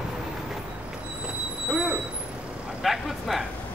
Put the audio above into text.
Who are you? I'm Backwoodsman.